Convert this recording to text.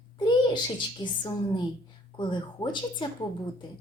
Трішечки сумний, коли хочеться побути.